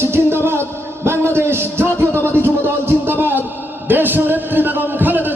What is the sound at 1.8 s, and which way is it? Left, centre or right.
Music, left.